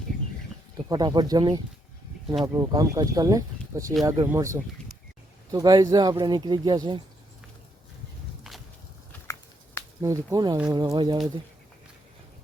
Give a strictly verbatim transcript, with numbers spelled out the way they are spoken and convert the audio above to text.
તો ફટાફટ જમી અને આપણું કામકાજ કરી લે, પછી આગળ મળશું. તો ગાઈઝ, આપણે નીકળી ગયા છે. મેં કીધું કોણ આવે, અવાજ આવે છે.